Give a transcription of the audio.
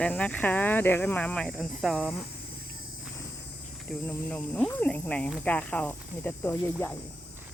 แล้วนะคะ เดี๋ยวก็มาใหม่ตอนซ้อม ดูหนุ่มๆนู้นไหนๆไม่กล้าเข้า มีแต่ตัวใหญ่ๆ